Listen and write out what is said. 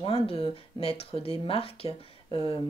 De mettre des marques.